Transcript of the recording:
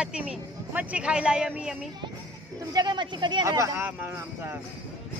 जाते मी मच्छी खायला, यमी यमी. तुमच्याकडे मच्छी कधी येणार आता? हा आमचा.